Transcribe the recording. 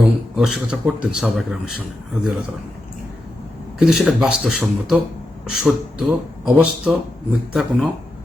রসিকতা করতেন সাহাবা কেরামের সঙ্গে রাদিয়াল্লাহু তাআলা, কিন্তু সেটা বাস্তবসম্মত, সত্য, অবাস্তব, মিথ্যা কোনো।